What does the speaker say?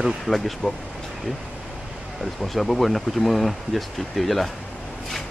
Roof luggage box. Okay. Tak ada sponsor apa pun, aku cuma just cerita je lah.